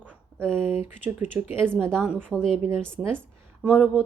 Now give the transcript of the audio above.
Küçük küçük ezmeden ufalayabilirsiniz. Ama robot